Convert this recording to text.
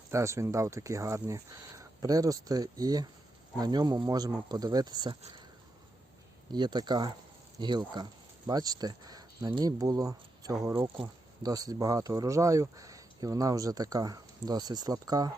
Теж він дав такі гарні прирости, і на ньому можемо подивитися, є така гілка. Бачите, на ній було цього року досить багато урожаю, і вона вже така досить слабка.